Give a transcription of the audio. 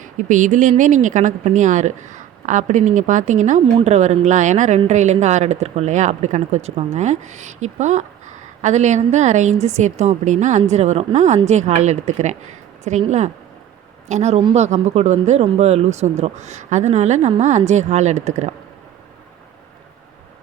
இப்போ இதுலேருந்தே நீங்கள் கணக்கு பண்ணி 6 அப்படி நீங்கள் பார்த்தீங்கன்னா 3.5 வருங்களா? ஏன்னா 2.5லேருந்து 6 எடுத்துருக்கோம் இல்லையா, அப்படி கணக்கு வச்சுக்கோங்க. இப்போ அதுலேருந்து அரை இன்ச்சு சேர்த்தோம் அப்படின்னா 5.5 வரும். நான் 5.25 எடுத்துக்கிறேன். சரிங்களா? ஏன்னா ரொம்ப கம்புக்கோடு வந்து ரொம்ப லூஸ் வந்துடும், அதனால நம்ம 5.25 எடுத்துக்கிறோம்.